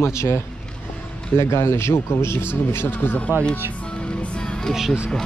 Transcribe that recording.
Macie legalne ziółko, możecie sobie w środku zapalić i wszystko.